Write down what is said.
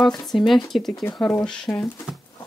Акции мягкие такие, хорошие.